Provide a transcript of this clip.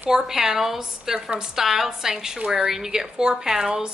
Four panels. They're from Style Sanctuary, and you get four panels.